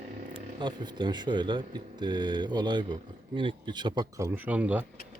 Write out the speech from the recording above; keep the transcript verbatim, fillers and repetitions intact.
Hafiften şöyle bitti. Olay bu. Bak, minik bir çapak kalmış. Onu da.